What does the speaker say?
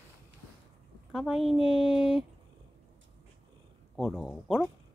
かわいいね。ゴロゴロ。